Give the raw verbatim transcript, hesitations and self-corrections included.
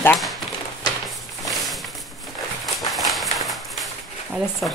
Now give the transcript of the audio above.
Olha só.